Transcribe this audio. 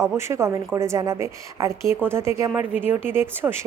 অবশ্যই কমেন্ট করে জানাবে। আর কে কোথা থেকে আমার ভিডিওটি দেখছো।